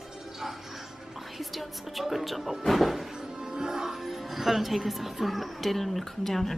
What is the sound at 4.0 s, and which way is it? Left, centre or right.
A woman's voice, centre.